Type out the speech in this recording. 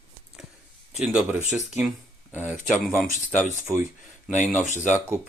Dzień dobry wszystkim. Chciałbym Wam przedstawić swój najnowszy zakup.